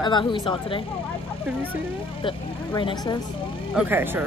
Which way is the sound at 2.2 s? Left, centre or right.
Centre.